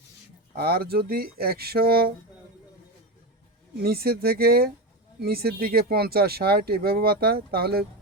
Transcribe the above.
আর যদি 100 নিচে থেকে নিচের দিকে 50, 60 এভাবে বাতায়, তাহলে।